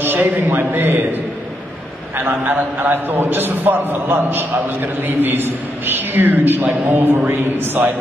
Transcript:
Shaving my beard, and I thought, just for fun, for lunch, I was going to leave these huge, like, Wolverine side.